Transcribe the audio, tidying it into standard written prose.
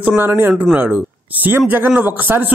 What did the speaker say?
వెళ్తున్నానని అంటున్నాడు. సీఎం జగన్ ఒక్కసారి.